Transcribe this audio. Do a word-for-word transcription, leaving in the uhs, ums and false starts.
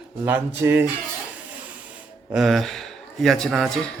লাঞ্চে কি আছে না আছে।